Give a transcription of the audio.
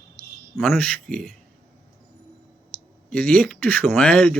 মানুষকে যদি একটু সময়ের।